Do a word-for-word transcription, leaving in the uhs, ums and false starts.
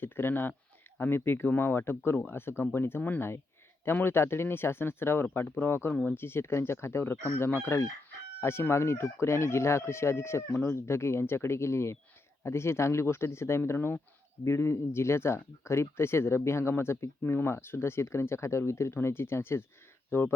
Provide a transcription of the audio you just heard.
शेतकऱ्यांना आम्ही पीक विमा वाटप करू, असं कंपनीचं म्हणणं आहे. त्यामुळे तातडीने शासन स्तरावर पाठपुरावा करून वंचित शेतकऱ्यांच्या खात्यावर रक्कम जमा करावी, अशी मागणी तुपकर यांनी जिल्हा कृषी अधीक्षक मनोज ढगे यांच्याकडे केली आहे. अतिशय चांगली गोष्ट दिसत आहे मित्रांनो. बीड जिल्ह्याचा खरीप तसेच रब्बी हंगामाचा पीक विमा सुद्धा शेतकऱ्यांच्या खात्यावर वितरित होण्याचे चान्सेस जवळपास.